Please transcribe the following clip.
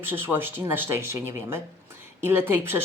Przyszłości, na szczęście nie wiemy, ile tej